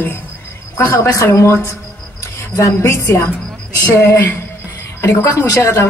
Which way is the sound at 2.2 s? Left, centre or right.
Left.